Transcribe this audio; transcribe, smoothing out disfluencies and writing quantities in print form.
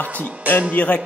Partie indirecte.